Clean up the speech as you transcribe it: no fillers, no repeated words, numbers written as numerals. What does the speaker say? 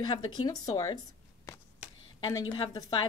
You have the King of Swords, and then you have the Five